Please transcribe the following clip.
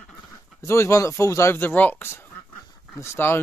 There's always one that falls over the rocks and the stones.